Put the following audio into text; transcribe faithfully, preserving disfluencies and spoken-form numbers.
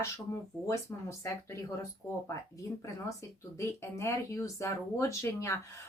Вашому восьмому секторі гороскопа. Він приносить туди енергію зародження.